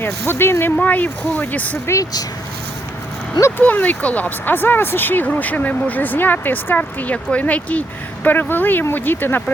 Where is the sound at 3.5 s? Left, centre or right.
Left.